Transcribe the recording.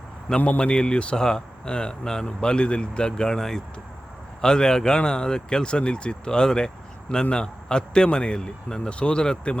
ನಮ್ಮ ಮನೆಯಲ್ಲಿಯೂ ಸಹ ನಾನು ಬಾಲ್ಯದಲ್ಲಿದ್ದಾಗ ಗಾಣ ಇತ್ತು. ಆದರೆ ಆ ಗಾಣ ಕೆಲಸ ನಿಲ್ಲಿಸಿತ್ತು. ಆದರೆ ನನ್ನ ಅತ್ತೆ ಮನೆಯಲ್ಲಿ, ನನ್ನ ಸೋದರ ಅತ್ತೆ.